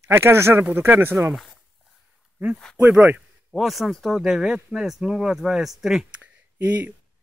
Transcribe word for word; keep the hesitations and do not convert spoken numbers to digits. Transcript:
Aj kaže još jedan put, okreni se na vama. Hm? Koji broj? osamsto devetnaest nula dvadeset tri. I